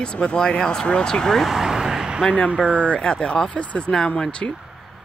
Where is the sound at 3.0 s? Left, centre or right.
Left.